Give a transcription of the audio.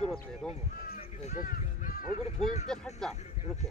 들었어요. 너무. 그래서 얼굴이 보일 때 살짝 이렇게.